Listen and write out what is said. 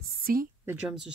See, the drums are